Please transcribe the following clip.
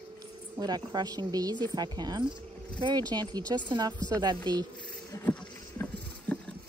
Without crushing bees if I can. Very gently, just enough so that they